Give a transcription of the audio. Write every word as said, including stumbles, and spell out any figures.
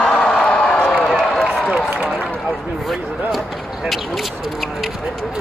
Yeah, that's still sliding. I was gonna raise it up, have it loose, and when I